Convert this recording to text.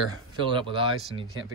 Fill it up with ice and you can't put